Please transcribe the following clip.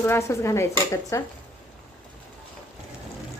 असंच घालायचं आहे कच्चा.